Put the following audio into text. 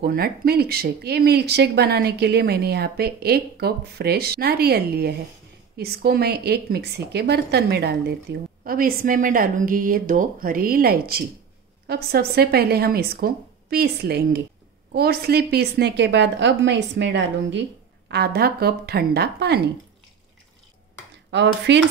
Coconut milk shake. ये milk shake बनाने के लिए मैंने यहाँ पे 1 कप फ्रेश नारियल लिया है। इसको मैं एक मिक्सी के बर्तन में डाल देती हूँ। अब इसमें मैं डालूंगी ये 2 हरी इलायची। अब सबसे पहले हम इसको पीस लेंगे। कोर्सली पीसने के बाद अब मैं इसमें डालूंगी आधा कप ठंडा पानी और फिर